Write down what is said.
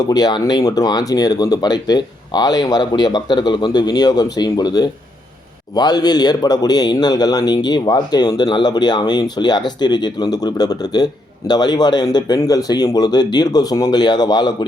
கூடிய அன்னை மற்றும் ஆஞ்சநேயருக்கு வந்து படைத்து ஆலயம் வரக்கூடிய பக்தர்களுக்கு வந்து விநியோகம் செய்யும் பொழுது வாழ்வில் ஏற்படக்கூடிய இன்னல்கள்லாம் நீங்கி வாழ்க்கை வந்து நல்லபடியாக அமையும் சொல்லி அகஸ்தியர் விஜயத்தில் வந்து குறிப்பிடப்பட்டிருக்கு. இந்த வழிபாடை வந்து பெண்கள் செய்யும் பொழுது தீர்க்க சுமங்கலியாக வாழக்கூடிய.